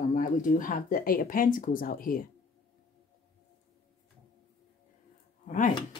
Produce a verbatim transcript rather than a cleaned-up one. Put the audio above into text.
Right, we do have the Eight of Pentacles out here. All right.